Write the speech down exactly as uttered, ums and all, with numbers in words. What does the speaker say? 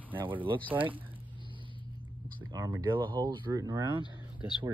Now what it looks like? Looks like armadillo holes rooting around. Guess what?